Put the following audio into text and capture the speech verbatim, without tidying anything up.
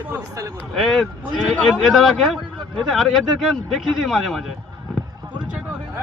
এ- এ- এ- এদারাকে এদের- আর এদেরকে দেখি যে মাঝে মাঝে।